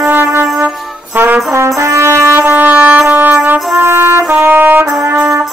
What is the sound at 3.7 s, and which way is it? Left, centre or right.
Trumpet, right.